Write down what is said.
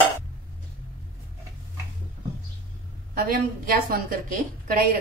अभी हम gas on करके कढ़ाई।